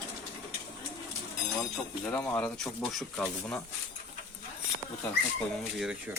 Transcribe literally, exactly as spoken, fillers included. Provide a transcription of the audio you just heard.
Bunlar çok güzel ama arada çok boşluk kaldı. Buna bu tarafa koymamız gerekiyor.